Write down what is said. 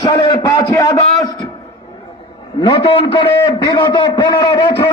সালের 5ই আগস্ট নতুন করে বিগত 15 বছর।